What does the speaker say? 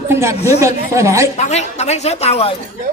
Khung thành phía bên tay phải. Tao bán sếp tao rồi.